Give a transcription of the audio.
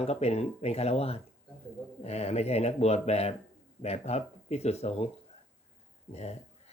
ก็เป็นฆราวาส ไม่ใช่นักบวชแบบพระภิกษุสงฆ์ นะฮะ